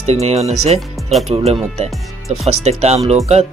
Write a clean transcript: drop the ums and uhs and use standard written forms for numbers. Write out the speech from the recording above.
नहीं होने से थोड़ा प्रॉब्लम होता है। तो फर्स्ट था हम लोगों का।